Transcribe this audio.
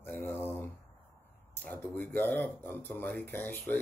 And after we got up, I'm talking about he came straight.